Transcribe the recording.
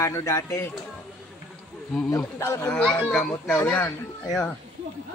Ano dati? Gamot daw yan. Ayun.